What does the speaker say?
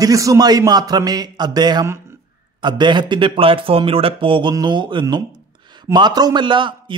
മജ്ലിസുമായി മാത്രമേ അദ്ദേഹം അദ്ദേഹത്തിൻ്റെ പ്ലാറ്റ്ഫോമിലൂടെ പോകുന്നു എന്നും മാത്രവുമല്ല.